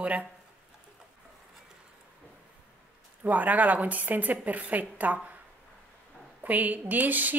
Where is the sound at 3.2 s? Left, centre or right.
Right.